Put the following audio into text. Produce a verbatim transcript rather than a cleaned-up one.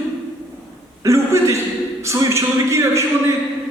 Любити своїх чоловіків, якщо вони